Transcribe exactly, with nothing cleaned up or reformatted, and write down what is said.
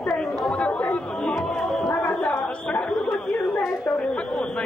てんごセンチ、長さひゃくごじゅうメートル。